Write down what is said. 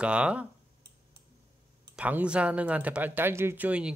방사능한테 딸길조이니까.